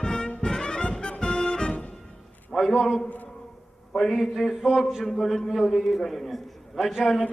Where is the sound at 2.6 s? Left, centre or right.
Centre.